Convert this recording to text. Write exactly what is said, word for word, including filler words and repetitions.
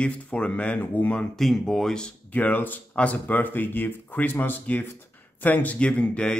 Gift for a man, woman, teen boys, girls, as a birthday gift, Christmas gift, Thanksgiving Day.